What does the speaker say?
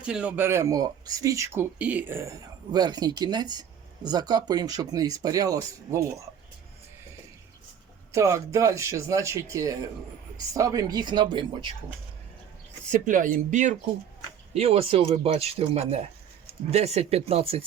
Беремо свічку і верхній кінець закапуємо, щоб не іспарялась волога. Так, далі, значить, ставимо їх на вимочку. Цепляємо бірку. І ось ви бачите, в мене 10-15.